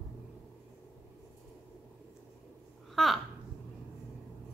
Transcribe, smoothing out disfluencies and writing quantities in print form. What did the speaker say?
Huh.